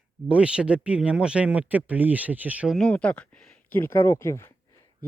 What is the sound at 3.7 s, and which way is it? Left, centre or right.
Speech, left.